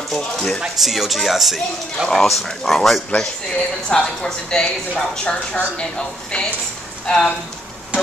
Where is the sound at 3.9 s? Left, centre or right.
Centre.